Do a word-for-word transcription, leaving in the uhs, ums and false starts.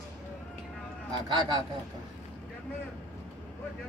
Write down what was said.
हा, खा खा खा खा.